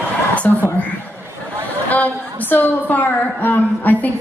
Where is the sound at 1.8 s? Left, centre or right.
Left.